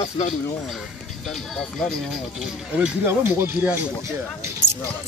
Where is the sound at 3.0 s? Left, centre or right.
Right.